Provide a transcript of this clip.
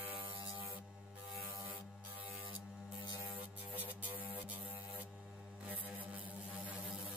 (no speech)